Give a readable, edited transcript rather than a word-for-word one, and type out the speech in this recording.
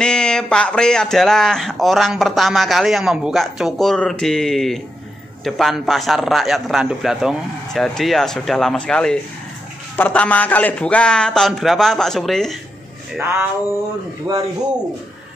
Ini Pak Pri adalah orang pertama kali yang membuka cukur di depan pasar rakyat Randublatung. Jadi ya sudah lama sekali. Pertama kali buka tahun berapa, Pak Supri? Tahun 2000.